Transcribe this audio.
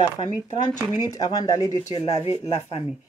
La famille, 30 minutes avant d'aller de te laver, la famille.